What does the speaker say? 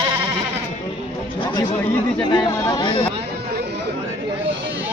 ईदीच्या टायमाला.